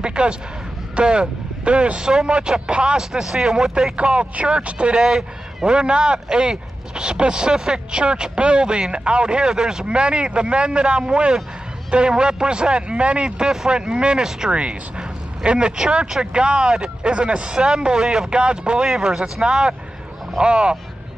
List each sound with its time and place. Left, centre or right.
0.0 s a sound: right
0.9 s speech: right
3.0 s speech: centre
3.9 s speech: right
5.0 s speech: centre
9.5 s speech: centre
9.8 s speech: right